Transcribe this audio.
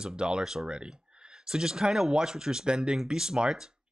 Of dollars already. So just kind of watch what you're spending, be smart.